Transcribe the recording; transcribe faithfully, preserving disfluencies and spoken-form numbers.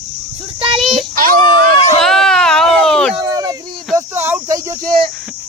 સુડતાલીસ. આઉટ. દોસ્તો, આઉટ થઈ ગયો છે.